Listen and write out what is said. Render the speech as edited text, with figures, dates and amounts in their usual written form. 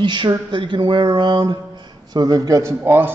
T-shirt that you can wear around. So they've got some awesome.